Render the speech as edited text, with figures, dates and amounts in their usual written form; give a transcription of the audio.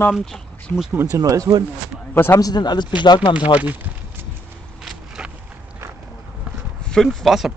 Das mussten wir uns hier Neues holen. Was haben Sie denn alles beschlagnahmt, Hardy? 5 Wasser.